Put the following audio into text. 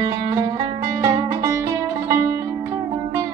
(no speech)